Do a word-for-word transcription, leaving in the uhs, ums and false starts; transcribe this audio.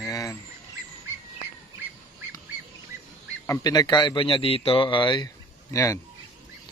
Ayan. Ang pinagkaiba niya dito ay, yan.